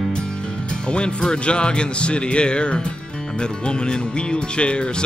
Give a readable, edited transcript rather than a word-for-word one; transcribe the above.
I went for a jog in the city air. I met a woman in a wheelchair.